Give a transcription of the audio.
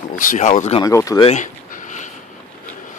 We'll see how it's gonna go today.